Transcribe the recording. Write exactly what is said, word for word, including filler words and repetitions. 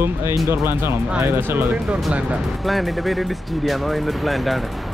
Indoor plants ആണോ ഏകദേശം ഉള്ളത്? ഇൻഡോർ പ്ലാന്റാണ്. പ്ലാന്റിന്റെ പേര് ഡിസ്റ്റീരിയ എന്ന് പറയുന്ന ഒരു പ്ലാന്റ് ആണ്.